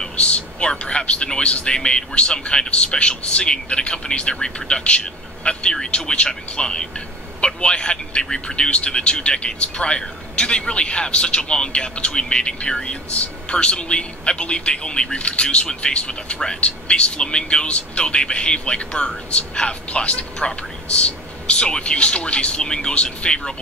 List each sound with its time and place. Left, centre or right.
0.2 s speech: left